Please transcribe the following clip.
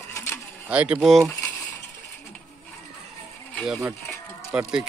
हाय टिपू, ये अपना प्रतीक।